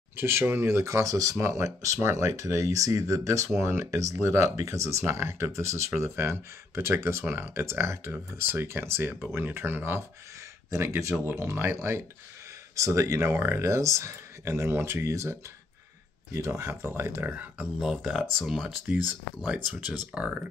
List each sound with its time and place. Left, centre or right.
0.1 s speech: right
16.3 s speech: right
18.0 s speech: centre
18.9 s speech: right